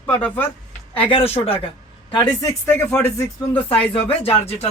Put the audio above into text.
Part offer 1100 টাকা। 36 থেকে 46 পর্যন্ত সাইজ হবে, যার যেটা।